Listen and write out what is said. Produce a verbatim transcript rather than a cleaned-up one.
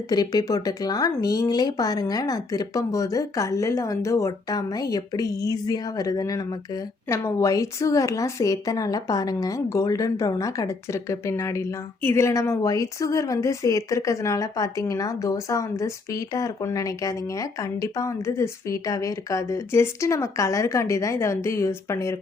திருப்பி போட்டுக்கலாம். நீங்களே பாருங்கள், நான் திருப்பும்போது கல்லில் வந்து ஒட்டாமல் எப்படி ஈஸியாக வருதுன்னு நமக்கு. நம்ம ஒயிட் சுகர்லாம் சேர்த்தனால பாருங்கள், கோல்டன் ப்ரௌனாக கிடச்சிருக்கு பின்னாடிலாம். இதில் நம்ம ஒயிட் சுகர் வந்து சேர்த்துருக்கிறதுனால பார்த்தீங்கன்னா தோசை வந்து ஸ்வீட்டாக இருக்கும்னு நினைக்காதீங்க. கண்டிப்பாக வந்து இது ஸ்வீட்டாகவே இருக்காது. ஜஸ்ட்டு நம்ம கலருக்காண்டி தான் இதை வந்து யூஸ் பண்ணியிருக்கோம்.